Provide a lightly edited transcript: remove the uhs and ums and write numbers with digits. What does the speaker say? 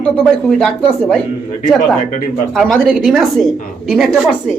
তো ভাই খুবই ডাকতে আছে ভাই। ডিম পারছে, একটা ডিম পারছে। আর মাদিরা কি ডিম আছে? হ্যাঁ। ডিম একটা পারছে।